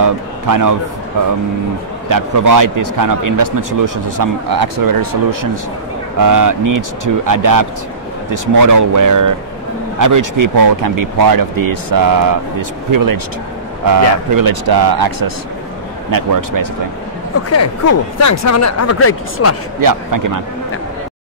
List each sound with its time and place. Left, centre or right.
0.0 s a man's voice: right
2.0 s a man's voice: right
17.5 s speech: left
19.8 s a man's voice: right